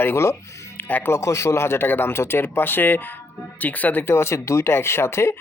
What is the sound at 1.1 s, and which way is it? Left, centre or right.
Speech, left.